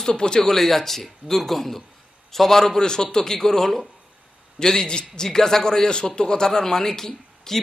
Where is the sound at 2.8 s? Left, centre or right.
Left.